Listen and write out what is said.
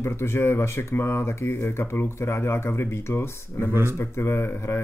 Protože Vašek má taky kapelu, která dělá covery Beatles, nebo respektive hraje.